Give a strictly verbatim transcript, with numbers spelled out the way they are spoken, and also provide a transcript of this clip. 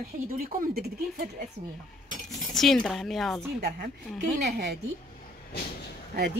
نحيدوا لكم مدقدقين في هاد الاثمنه. ستين درهم يلا. ستين درهم. كاينه هادي هادي.